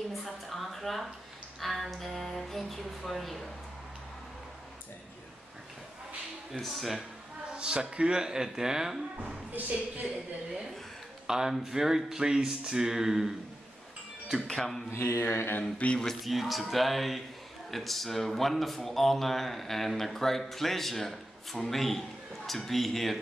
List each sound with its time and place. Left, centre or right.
0.2 s a woman's voice: centre
6.6 s speech: centre
7.5 s speech: right
9.5 s speech: right
11.2 s speech: centre
14.5 s speech: centre
14.9 s mantra: left
15.8 s speech: left
16.2 s speech: centre